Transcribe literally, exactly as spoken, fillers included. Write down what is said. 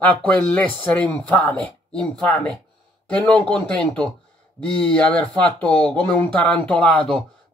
A quell'essere infame, infame, che non contento di aver fatto come un tarantolato.